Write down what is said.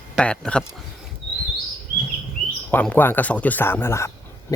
8 นะครับ ความกว้างก็ 2.3 นั่นแหละครับ